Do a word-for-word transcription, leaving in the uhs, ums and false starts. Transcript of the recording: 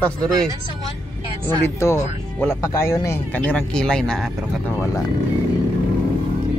Tas diri. Yung dito, wala pa kayo ni. Kanirang kilay na pero kato wala.